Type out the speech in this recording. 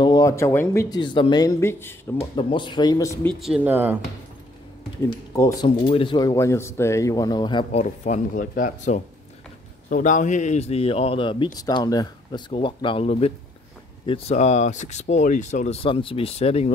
So Chaweng Beach is the main beach, the most famous beach in Koh Samui. This is where you want to stay. You want to have all the fun like that. So down here is all the beach down there. Let's go walk down a little bit. It's 6:40, so the sun should be setting.